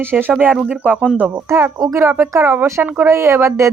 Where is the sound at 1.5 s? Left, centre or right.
Right.